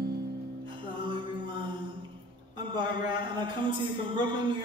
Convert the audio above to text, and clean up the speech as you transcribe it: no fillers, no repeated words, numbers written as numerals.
Hello everyone, I'm Barbara and I come to you from Brooklyn, New